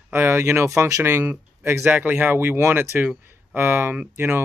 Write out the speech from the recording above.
you know, functioning exactly how we want it to. You know,